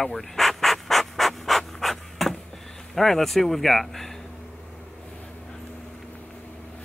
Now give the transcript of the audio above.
Outward. All right, let's see what we've got.